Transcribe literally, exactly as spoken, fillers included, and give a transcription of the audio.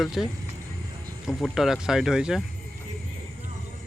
চলছে, উপরটার এক সাইড হয়েছে।